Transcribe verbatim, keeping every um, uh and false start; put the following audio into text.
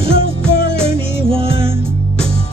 Hope for anyone.